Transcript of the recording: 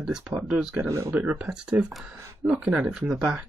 This part does get a little bit repetitive. Looking at it from the back,